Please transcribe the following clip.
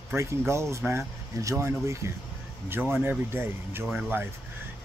Breaking goals, man. Enjoying the weekend. Enjoying every day. Enjoying life.